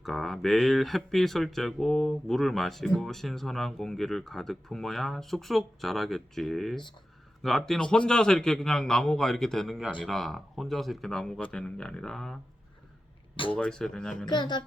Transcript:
그러니까 매일 햇빛을 쬐고 물을 마시고 신선한 공기를 가득 품어야 쑥쑥 자라겠지. 그러니까 아띠는 혼자서 이렇게 그냥 나무가 이렇게 되는 게 아니라, 혼자서 이렇게 나무가 되는 게 아니라 뭐가 있어야 되냐면 그냥 다.